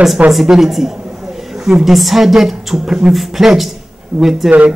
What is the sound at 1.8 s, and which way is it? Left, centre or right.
A woman's voice, centre.